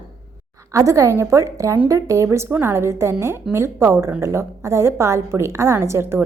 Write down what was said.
അത് കഴിഞ്ഞപ്പോൾ 2 table spoon അളവിൽ തന്നെ മിൽക്ക് പൗഡർ ഉണ്ടല്ലോ, അതായത് പാൽപ്പൊടി, അതാണ് ചേർത്ത്.